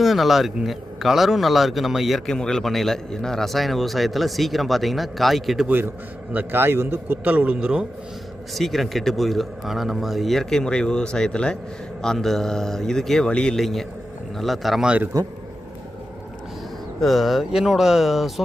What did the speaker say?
நல்லா இருக்குங்க, கலரும் நல்லா இருக்குது நம்ம இயற்கை முறையில் பண்ணையில். ஏன்னா ரசாயன விவசாயத்தில் சீக்கிரம் பார்த்தீங்கன்னா காய் கெட்டு போயிடும். அந்த காய் வந்து குத்தல் உளுந்துரும், சீக்கிரம் கெட்டு போயிடும். ஆனால் நம்ம இயற்கை முறை விவசாயத்தில் அந்த இதுக்கே வழி இல்லைங்க, நல்லா தரமாக இருக்கும். என்னோடய.